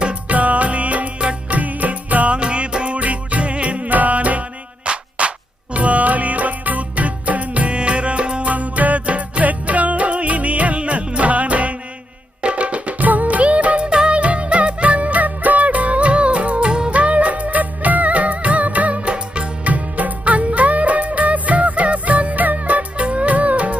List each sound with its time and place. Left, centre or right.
0.0 s music: right
2.3 s music: right
16.9 s music of bollywood: right
19.1 s music: right